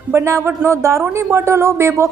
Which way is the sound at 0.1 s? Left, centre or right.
Right.